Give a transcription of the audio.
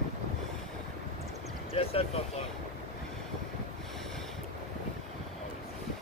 Yes, headphones on.